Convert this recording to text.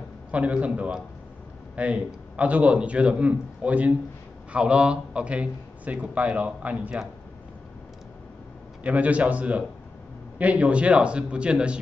看你欲囥佗啊。哎，啊，如果你觉得我已经好了，OK，say goodbye 咯，按一下，有没有就消失了？因为有些老师不见得喜。